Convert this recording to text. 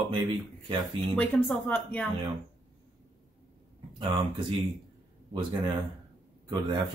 Maybe caffeine. Wake himself up, yeah. You know, because he was gonna go to the after.